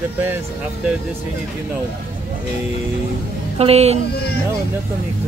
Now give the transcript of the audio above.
Depends. After this, you need. Clean. No, not only.